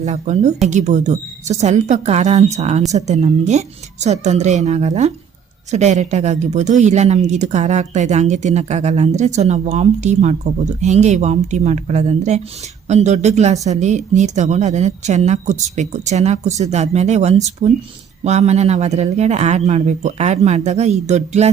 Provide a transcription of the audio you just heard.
ಹಾಕ್ಕೊಂಡು ಅಗಿಬೋದು. ಸೊ ಸ್ವಲ್ಪ ಖಾರ ಅನ್ಸುತ್ತೆ ನಮಗೆ. ಸೊ ಅದು ತೊಂದರೆ ಏನಾಗಲ್ಲ. ಸೊ ಡೈರೆಕ್ಟಾಗಿ ಅಗಿಬೋದು. ಇಲ್ಲ, ನಮ್ಗೆ ಇದು ಖಾರ ಆಗ್ತಾಯಿದೆ, ಹಂಗೆ ತಿನ್ನೋಕ್ಕಾಗಲ್ಲ ಅಂದರೆ, ಸೊ ನಾವು ವಾಮ್ ಟೀ ಮಾಡ್ಕೋಬೋದು. ಹೆಂಗೆ ಈ ವಾಮ್ ಟೀ ಮಾಡ್ಕೊಳ್ಳೋದಂದರೆ, ಒಂದು ದೊಡ್ಡ ಗ್ಲಾಸಲ್ಲಿ ನೀರು ತಗೊಂಡು ಅದನ್ನು ಚೆನ್ನಾಗಿ ಕುದಿಸ್ಬೇಕು. ಚೆನ್ನಾಗಿ ಕುದಿಸಿದಾದ್ಮೇಲೆ ಒಂದು ಸ್ಪೂನ್ ವಾಮನ ನಾವು ಅದರೊಳಗಡೆ ಆ್ಯಡ್ ಮಾಡಬೇಕು. ಆ್ಯಡ್ ಮಾಡಿದಾಗ ಈ ದೊಡ್ಡ ಗ್ಲಾಸ್.